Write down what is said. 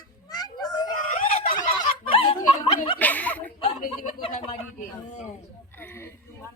কামড়ে দিবে কোথায় মাটিতে।